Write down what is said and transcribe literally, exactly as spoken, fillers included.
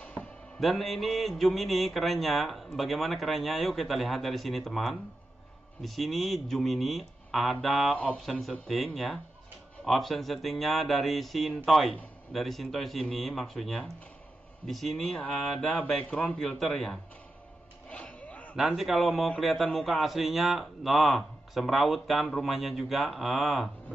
Dan ini zoom ini kerennya, bagaimana kerennya? Yuk kita lihat dari sini teman. Di sini zoom ini ada option setting ya. Option settingnya dari Sintoy, dari Sintoy sini maksudnya. Di sini ada background filter ya. Nanti kalau mau kelihatan muka aslinya, nah semrawut kan rumahnya juga. Ah.